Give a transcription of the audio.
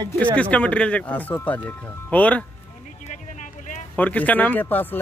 किस किस का मटेरियल चेक? आसोपा देखा। और किसका नाम? के पास।